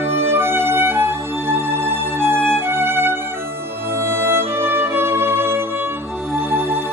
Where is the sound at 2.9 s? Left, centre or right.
Right.